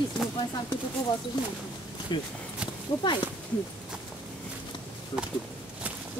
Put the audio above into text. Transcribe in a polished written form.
Isso, meu pai sabe que eu estou com vocês nunca. Quê? Meu pai. Desculpa.